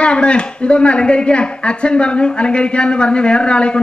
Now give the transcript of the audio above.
അവിടെ ഇതൊന്ന് അലങ്കരിക്കുക. അച്ഛൻ പറഞ്ഞു അലങ്കരിക്കാന്ന് പറഞ്ഞ് വേറൊരാളെ കൊണ്ട്.